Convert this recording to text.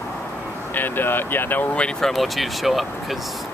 And yeah, now we're waiting for MLG to show up because